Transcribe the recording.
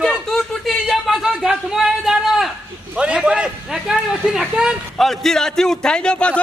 તું તૂટી જા પાછો ઘાસમાં એ દારા. બોલી, બોલી. નેકર ઓછી નેકર. અડધી રાતે ઉઠાઈ દો પાછો.